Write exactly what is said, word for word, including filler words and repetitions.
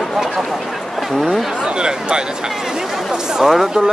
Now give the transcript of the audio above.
嗯？这两带的抢。我都。